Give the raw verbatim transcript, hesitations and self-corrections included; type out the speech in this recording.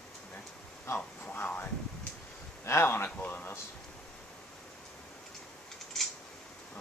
Okay. Oh, wow. I, that one I completely missed.